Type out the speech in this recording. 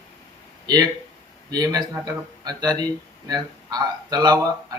એક બીએમએસના કર્મચારીને આ ચલાવવા.